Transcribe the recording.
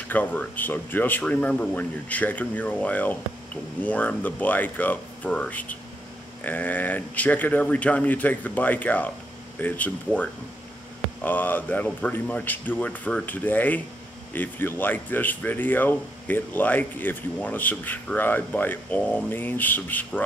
Cover it. So just remember when you're checking your oil to warm the bike up first. And check it every time you take the bike out. It's important. That'll pretty much do it for today. If you like this video, hit like. If you want to subscribe, by all means, subscribe.